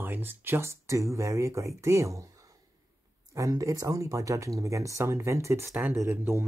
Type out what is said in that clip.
Minds just do vary a great deal. And it's only by judging them against some invented standard of